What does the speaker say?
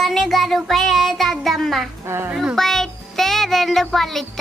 కానీ రూపాయి అయితే అద్దమ్మా, రూపాయి ఇస్తే 2 రూపాయలు.